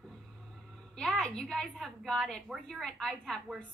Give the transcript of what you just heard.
Yeah, you guys have got it. We're here at ITAP where